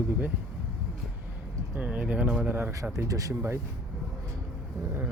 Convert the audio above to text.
দিবে। এই দেখেন আমাদের আর সাথে জসিম ভাই।